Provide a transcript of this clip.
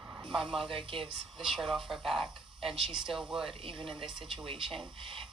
My mother gives the shirt off her back, and she still would, even in this situation.